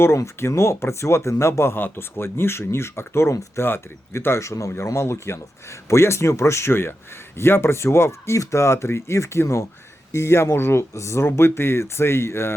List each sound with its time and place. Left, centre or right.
0.0 s speech: left